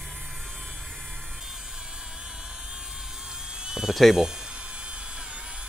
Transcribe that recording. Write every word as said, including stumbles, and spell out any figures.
Up at the table.